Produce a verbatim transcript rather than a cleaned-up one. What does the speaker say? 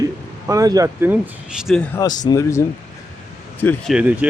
Ana caddenin işte aslında bizim Türkiye'deki.